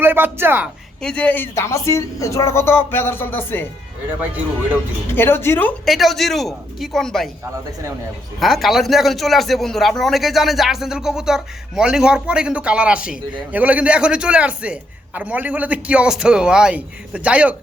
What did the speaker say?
বাচ্চা, এই যে এই দামাসির জোড়াটা কত বেদার চলতেছে? এটা ভাই জিরো, এটাও জিরো। এটাও জিরো, এটাও জিরো। কি কোন ভাই? কালার দেখছেন এমন অবস্থা। হ্যাঁ, কালার কিন্তু এখন চলে আসছে বন্ধুরা। আপনারা অনেকেই জানেন যে আর্সেঞ্জেল কবুতর মল্ডিং হওয়ার পরে কিন্তু কালার আসে, এগুলো কিন্তু এখনই চলে আসছে। আর মল্ডিং হলে তো কি অবস্থা হবে ভাই। তো যাই হোক।